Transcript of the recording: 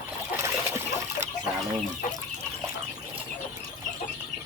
Salong.